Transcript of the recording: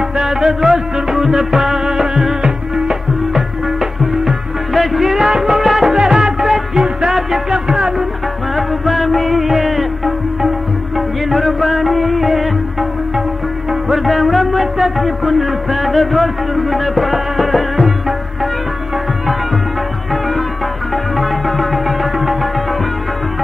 ستا د دوو سترګو دپاره. د چراغ وړه راته چې ستا دې کم خالونه، محبوبه مې یې، دلربا مې یې، پر ځان وړمه تکلیفونه ستا د دوو سترګو دپاره.